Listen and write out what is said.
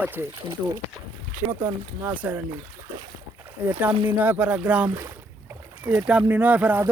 আছে, কিন্তু সে মতন মাছ হয়নি। এই যে টামনি নয়াপাড়া গ্রাম, এই যে টামনি নয়াপাড়া।